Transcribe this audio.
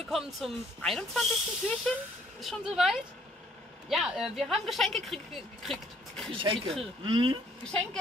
Willkommen zum 21. Türchen. Ist schon soweit? Ja, wir haben Geschenke gekriegt. Geschenke. Mhm. Geschenke.